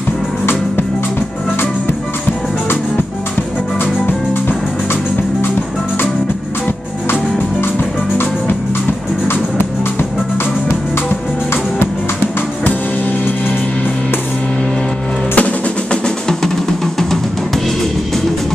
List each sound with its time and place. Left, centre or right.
3.8 s music: left
9.3 s music: left
15.3 s percussion: left